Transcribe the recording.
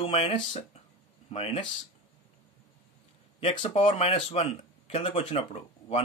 Minus minus x power minus 1 కిందకు వచ్చినప్పుడు 1.